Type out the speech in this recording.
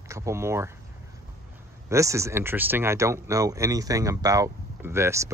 A couple more. This is interesting. I don't know anything about this, but